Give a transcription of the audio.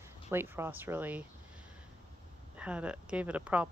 Late frost really gave it a problem.